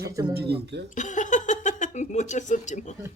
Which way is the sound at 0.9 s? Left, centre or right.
Left.